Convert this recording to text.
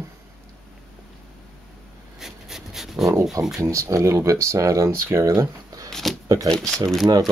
Aren't all pumpkins a little bit sad and scary though? Okay, so we've now got